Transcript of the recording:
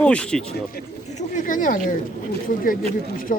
Puścić no. Ciuciu nie ganiane, codziennie wypuszczone.